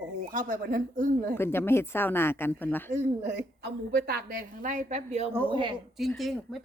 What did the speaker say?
โอ้โหเข้าไปวันนั้นอึ้งเลย เพิ่นจะมาเฮ็ดซาวนากันเพิ่นว่า อึ้งเลย เอาหมูไปตากแดดข้างในแป๊บเดียวหมูแห้ง จริง ๆ ไม่